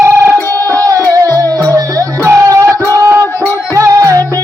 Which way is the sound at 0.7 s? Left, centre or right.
Right.